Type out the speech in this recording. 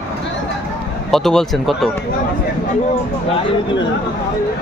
কত বলছেন? কত?